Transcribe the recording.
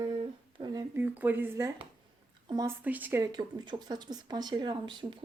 Böyle büyük valizle. Ama aslında hiç gerek yokmuş. Çok saçma sapan şeyler almışım.